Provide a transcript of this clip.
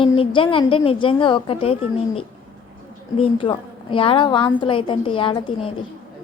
నేను నిజంగా అంటే నిజంగా ఒక్కటే తినింది. దీంట్లో ఏడ వాంతులు అయితే ఏడ తినేది.